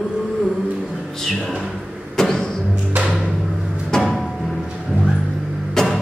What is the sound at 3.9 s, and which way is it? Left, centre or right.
Music, centre.